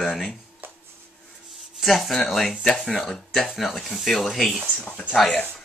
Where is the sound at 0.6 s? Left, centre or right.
Right.